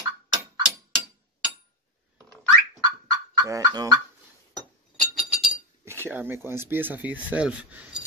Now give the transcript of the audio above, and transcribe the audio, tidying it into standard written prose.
Right now, you can't make one space of itself.